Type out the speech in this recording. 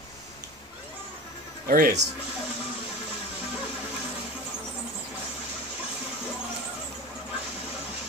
There he is.